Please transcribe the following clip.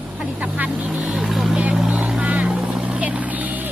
ผลิตภัณฑ์ดีๆโสมแดงมีมา 7 ปี